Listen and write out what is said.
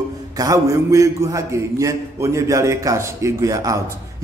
Ka ha wee nwee ego ha ga-enye onye bịara ịcash ego ya out.